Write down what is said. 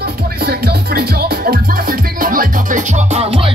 Sit down for the job, I reverse the thing up like a big truck. Alright.